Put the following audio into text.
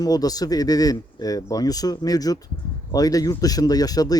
Odası ve ebeveyn banyosu mevcut. Aile yurt dışında yaşadığı